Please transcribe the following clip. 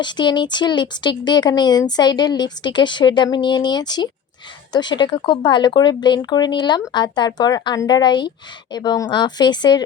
দিয়ে নিচ্ছি লিপস্টিক দিয়ে। এখানে ইনসাইডের লিপস্টিকের শেড আমি নিয়ে নিয়েছি, তো সেটাকে খুব ভালো করে ব্লেন্ড করে নিলাম। আর তারপর আন্ডার আই এবং ফেসের।